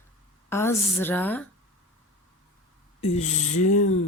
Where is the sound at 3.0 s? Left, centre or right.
Centre.